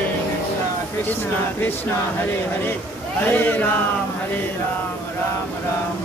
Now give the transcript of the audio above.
Krishna Krishna Hare Hare, Hare Ram Hare Ram Ram Ram.